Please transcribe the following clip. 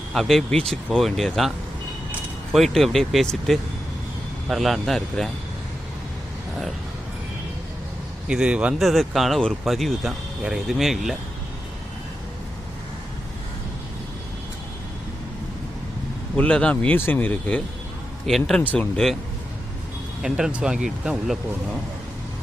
அப்படியே பீச்சுக்கு போக வேண்டியது தான். போயிட்டு அப்படியே பேசிட்டு வரலான்னு தான் இருக்கிறேன். இது வந்ததுக்கான ஒரு பதிவு தான், வேறு எதுவுமே இல்லை. உள்ளே தான் மியூசியம் இருக்குது, என்ட்ரன்ஸ் உண்டு. என்ட்ரன்ஸ் வாங்கிட்டு தான் உள்ளே போகணும்.